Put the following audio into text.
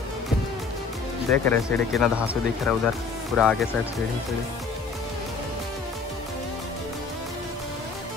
देख रहे हैं सीढ़ी कितना धांसू दिख रहा है उधर, पूरा आगे साइड सीढ़ी सीढ़ी।